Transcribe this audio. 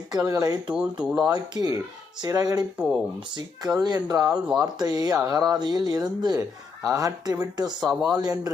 சிக்கல்களை தூள் தூளாக்கி சிறகடிப்போம். சிக்கல் என்றால் வார்த்தையை அகராதியில் இருந்து அகற்றிவிட்டு சவால் என்று.